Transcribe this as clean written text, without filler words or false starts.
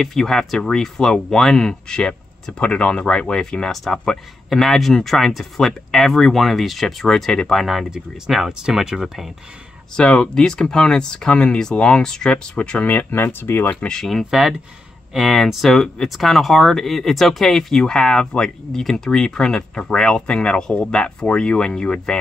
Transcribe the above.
If you have to reflow one chip to put it on the right way if you messed up, but imagine trying to flip every one of these chips, rotate it by 90 degrees. No, it's too much of a pain. So these components come in these long strips, which are meant to be like machine fed. And so it's kind of hard. It's okay if you have, like, you can 3D print a rail thing that'll hold that for you and you advance.